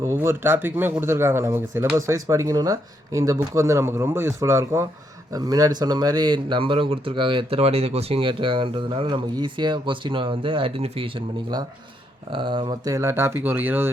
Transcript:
ஒவ்வொரு டாப்பிக்குமே கொடுத்துருக்காங்க. நமக்கு சிலபஸ் வைஸ் படிக்கணும்னா இந்த புக் வந்து நமக்கு ரொம்ப யூஸ்ஃபுல்லாக இருக்கும். முன்னாடி சொன்ன மாதிரி நம்பரும் கொடுத்துருக்காங்க, எத்தனை வாட்டி இந்த கொஸ்டின் கேட்டிருக்காங்கன்றதுனால நம்ம ஈஸியாக கொஸ்டினை வந்து ஐடென்டிஃபிகேஷன் பண்ணிக்கலாம். மொத்தம் எல்லா டாபிக் ஒரு 20.